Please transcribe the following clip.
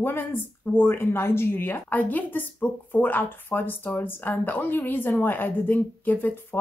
Women's War in Nigeria. I gave this book 4 out of 5 stars, and the only reason why I didn't give it